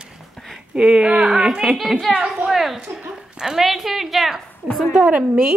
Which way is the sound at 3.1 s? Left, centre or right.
Centre.